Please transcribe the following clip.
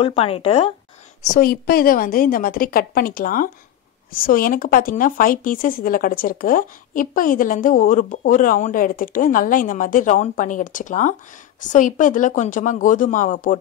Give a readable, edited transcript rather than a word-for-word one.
Role பண்ணிவிட்டு so இப்போ இதை வந்து இந்த மாதிரி கட் பண்ணிக்கலாம். ஸோ எனக்கு பார்த்திங்கன்னா 5 பீசஸ் இதில் கிடச்சிருக்கு. இப்போ இதுலேருந்து ஒரு ரவுண்டை எடுத்துக்கிட்டு நல்லா இந்த மாதிரி ரவுண்ட் பண்ணி அடிச்சுக்கலாம். ஸோ இப்போ இதில் கொஞ்சமாக கோதுமாவை போட்டு.